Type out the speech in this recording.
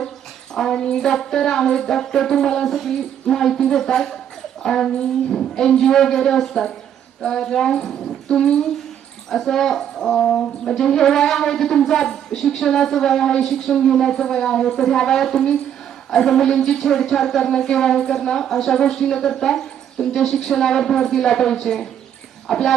आणि डॉक्टर आहेत, डॉक्टर तुम्हाला सगळी माहिती देतात आणि NGO वगैरे असतात. तर तुम्ही असं म्हणजे हे वय आहे ते तुमचं शिक्षणाचं वय आहे, शिक्षण घेण्याचं वय आहे. तर ह्या वयात तुम्ही असं मुलींची छेडछाड करणं किंवा हे करणं अशा गोष्टी न करता तुमच्या शिक्षणावर भर दिला पाहिजे. आपल्या.